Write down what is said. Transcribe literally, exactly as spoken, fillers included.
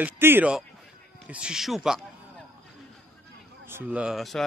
Il tiro che si sciupa sul, sulla